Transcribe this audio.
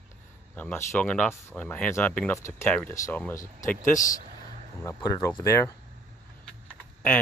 I'm not strong enough, and my hands are not big enough to carry this. So I'm going to take this, I'm going to put it over there. And